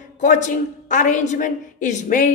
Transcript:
Coaching arrangement is made.